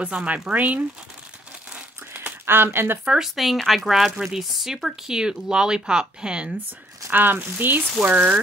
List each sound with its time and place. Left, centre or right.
0.0 s speech: right
2.4 s speech: right
3.2 s speech: centre
7.1 s speech: right